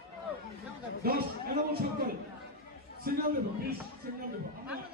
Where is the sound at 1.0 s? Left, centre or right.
Right.